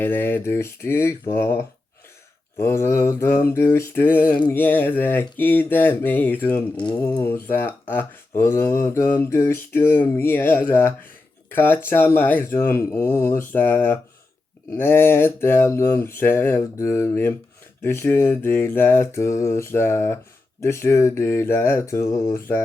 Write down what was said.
Yere düştük bu. Vuruldum düştüm yere, gidemiyorum uzağa. Vuruldum düştüm yere, kaçamayım uzağa. Ne edelim sevdiğim, düşürdüler tuzağa, düşürdüler tuzağa.